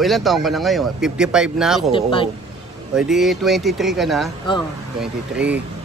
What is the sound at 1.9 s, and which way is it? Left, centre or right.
Speech, centre.